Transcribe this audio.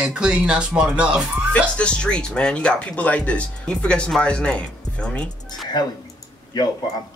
And clearly you're not smart enough. Fix the streets, man. You got people like this. You forget somebody's name. Feel me? Telling you. Yo, bro, I'm